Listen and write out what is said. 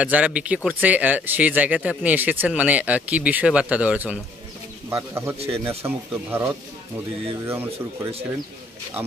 যারা বিক্রি করছে সেই জায়গাতে আপনি এসেছেন, মানে কি বিষয়ে বার্তা দেওয়ার জন্য? বার্তা হচ্ছে নেশামুক্ত ভারত মোদিজি যেমন শুরু করেছিলেন।